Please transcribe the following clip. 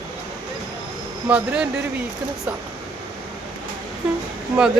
മധുരം എന്റെ ഒരു വീക്ക്നെസ്സാണ്. മധുരം.